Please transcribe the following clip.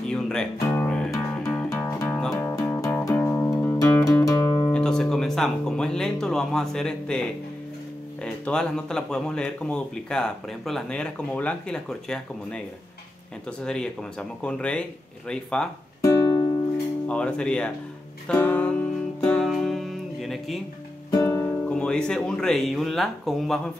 Y un re. No. Entonces comenzamos. Como es lento, lo vamos a hacer todas las notas las podemos leer como duplicadas. Por ejemplo, las negras como blancas y las corcheas como negras. Entonces sería, comenzamos con re, re, fa. Ahora sería tan, tan, viene aquí. Como dice un re y un la con un bajo en fa.